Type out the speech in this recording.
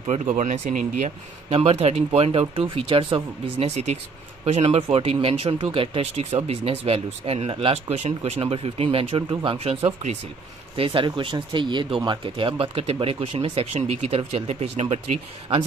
Corporate governance in India. Number 13, point out two features of business ethics. Question number 14, mention two characteristics of business values. And last question, question number 15, mention two functions of CRISIL. तो ये सारे questions थे, ये 2 mark के थे। अब बात करते हैं बड़े क्वेश्चन में, सेक्शन बी की तरफ चलते, page number 3। Answer.